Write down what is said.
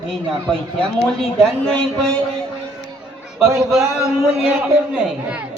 એના પૈસા મો લીધા જ નહીં ભાઈ. પૈસા હું લેતો જ નહીં.